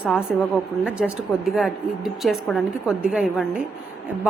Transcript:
Sauce ఇవ్వకోకుండా just కొద్దిగా dip చేసుకోవడానికి కొద్దిగా ఇవ్వండి.